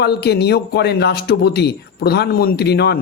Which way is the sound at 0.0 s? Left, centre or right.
Left.